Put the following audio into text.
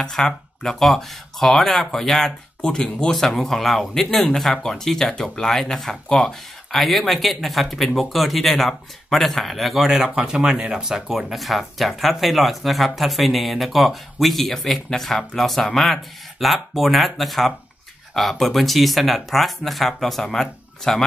ครับ แล้วก็ขอนะครับขออนุญาตพูดถึงผู้สนับสนุนของเรานิดนึงนะครับ ก่อนที่จะจบไลฟ์นะครับ ก็ IUX Market นะครับจะเป็นโบรกเกอร์ที่ได้รับมาตรฐานแล้วก็ได้รับความเชื่อมั่นในระดับสากลนะครับ จาก Trustpilot นะครับ Trust Finance แล้วก็ WikiFX นะครับ เราสามารถรับโบนัสนะครับ เปิดบัญชี Standard Plus นะครับ เราสามารถ